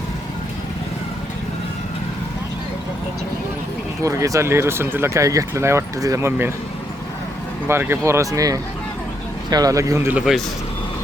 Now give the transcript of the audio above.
पोरगी चालली रुसून, तिला काही घेतलं नाही वाटतं तिच्या मम्मीनं. बारके पोरासनी खेळायला घेऊन दिलं पाहिजे.